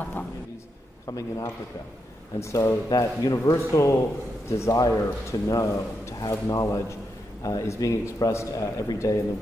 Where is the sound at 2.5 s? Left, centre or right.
Left.